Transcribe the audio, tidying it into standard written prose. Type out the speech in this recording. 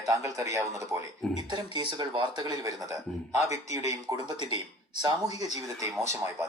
താങ്കൾക്കറിയാവുന്നതുപോലെ ഇത്തരം കേസുകൾ വാർത്തകളിൽ വരുന്നത് ആ വ്യക്തിയുടെയും കുടുംബത്തിന്റെയും സാമൂഹിക ജീവിതത്തെ മോശമായി ബാധിക്കും.